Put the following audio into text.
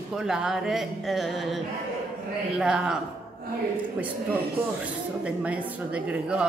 Particolare questo corso del maestro De Gregori.